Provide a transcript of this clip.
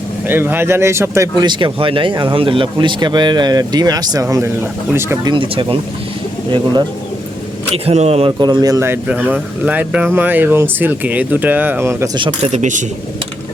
এই ভাইজান, এই সপ্তাহে পুলিশ ক্যাপ হয় নাই, আলহামদুলিল্লাহ। পুলিশ ক্যাপের ডিম আসছে আলহামদুলিল্লাহ, পুলিশ ক্যাপ ডিম দিচ্ছে এখন রেগুলার। এখানেও আমার Colombian light Brahma এবং সিল্কে, এই দুটা আমার কাছে সবচাইতে বেশি।